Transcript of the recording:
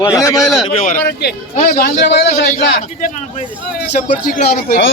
दिले बैल. व्यवहार. 100ची इकडे आणू.